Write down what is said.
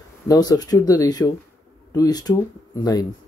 Now substitute the ratio 2:9.